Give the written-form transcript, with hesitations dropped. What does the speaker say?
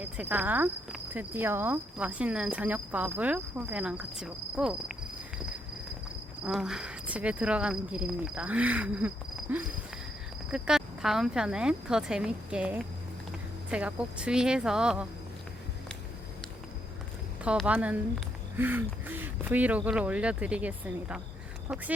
제가 드디어 맛있는 저녁밥을 후배랑 같이 먹고 집에 들어가는 길입니다. 끝까지 다음 편엔 더 재밌게 제가 꼭 주의해서 더 많은 브이로그를 올려드리겠습니다. 혹시